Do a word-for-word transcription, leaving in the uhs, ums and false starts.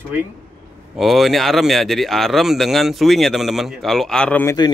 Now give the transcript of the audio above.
Swing. Oh, ini arem ya. Jadi arem dengan swing ya teman-teman. Iya. Kalau arem itu ini.